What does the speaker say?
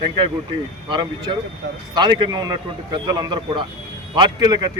టెంకాయ కొట్టి ప్రారంభించారు. స్థానికంగా ఉన్నటువంటి పెద్దలందరూ కూడా పార్టీలకు.